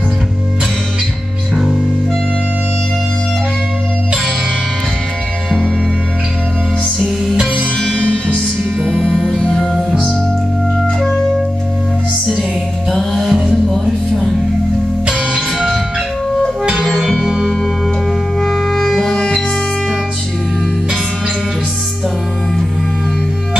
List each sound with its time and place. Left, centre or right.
9.7 s music: centre
13.1 s music: centre
15.0 s music: right
16.7 s music: centre
18.4 s music: centre